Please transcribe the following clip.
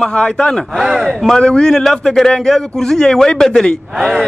Mahaytana madawiine Lafta Gareengeega kursiyey way bedeli.